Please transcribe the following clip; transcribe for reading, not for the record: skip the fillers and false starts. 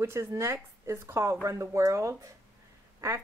Which is next is called Run the World.